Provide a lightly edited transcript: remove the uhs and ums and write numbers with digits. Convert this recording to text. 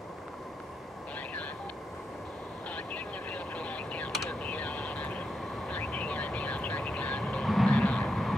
Unionville for right down to the 310, and then I'll turn you guys.